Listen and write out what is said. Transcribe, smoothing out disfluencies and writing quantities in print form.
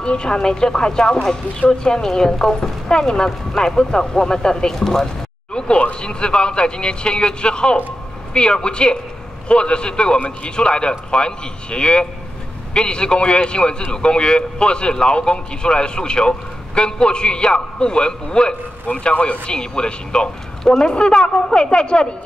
壹传媒这块招牌及数千名员工，但你们买不走我们的灵魂。如果新资方在今天签约之后避而不见，或者是对我们提出来的团体协约、编辑室公约、新闻自主公约，或者是劳工提出来的诉求，跟过去一样不闻不问，我们将会有进一步的行动。我们四大工会在这里。